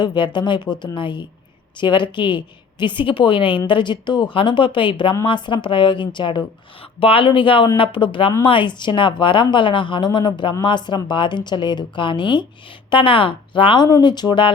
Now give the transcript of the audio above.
వ్యర్థమైపోతున్నాయి. చివరికి విసిగిపోయిన ఇంద్రజిత్తు హనుమపై బ్రహ్మాస్త్రం ప్రయోగించాడు. బాలునిగా ఉన్నప్పుడు బ్రహ్మ ఇచ్చిన వరం వలన హనుమను బ్రహ్మాస్త్రం బాధించలేదు. కానీ తన రావణుని చూడాలని.